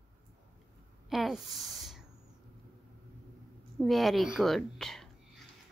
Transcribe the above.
S. Very good.